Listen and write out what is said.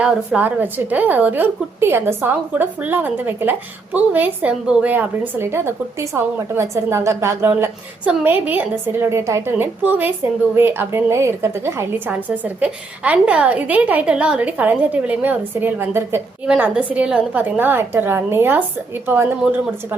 ஒரு ஃப்ளார் வச்சுட்டு ஒரே ஒரு குட்டி அந்த சாங் கூட ஃபுல்லாக வந்து வைக்கல, பூவே செம்பூவே அப்படின்னு சொல்லிட்டு அந்த குட்டி சாங் மட்டும் வச்சிருந்தாங்க பேக்ரவுண்டில். ஸோ மேபி அந்த சீரியலுடைய டைட்டில் நேம் பூவே செம்பூவே அப்படின்னு இருக்கிறதுக்கு ஹைலி சான்சஸ் இருக்கு. அண்ட் இதே டைட்டிலில் ஆல்ரெடி கலைஞர் டிவிலையுமே ஒரு சீரியல் வந்திருக்கு. ஈவன் அந்த சீரியலில் வந்து பார்த்தீங்கன்னா ஆக்டர் நியாஸ் இப்போ வந்து மூன்று முடிச்சு.